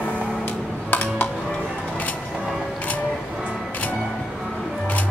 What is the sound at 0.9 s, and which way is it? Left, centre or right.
Music, left.